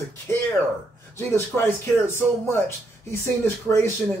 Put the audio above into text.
To care. Jesus Christ cared so much. He seen his creation and